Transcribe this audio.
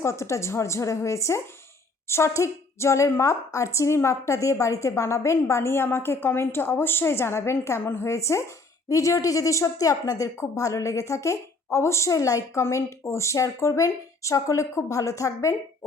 কতটা ঝরঝরে হয়েছে। সঠিক জলের মাপ আর চিনির মাপটা দিয়ে বাড়িতে বানাবেন, বানিয়ে আমাকে কমেন্টে অবশ্যই জানাবেন কেমন হয়েছে। ভিডিওটি যদি সত্যি আপনাদের খুব ভালো লেগে থাকে অবশ্যই লাইক, কমেন্ট ও শেয়ার করবেন। সকলে খুব ভালো থাকবেন।